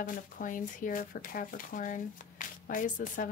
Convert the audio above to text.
Seven of Coins here for Capricorn. Why is the Seven